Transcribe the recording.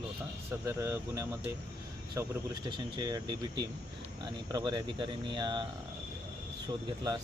होता. सदर गुन्ह्यामध्ये शाहूपुरी पोलीस स्टेशनचे DB team आणि प्रभारी अधिकाऱ्यांनी या शोध घेतला.